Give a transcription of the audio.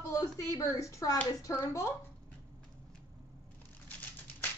Buffalo Sabres, Travis Turnbull.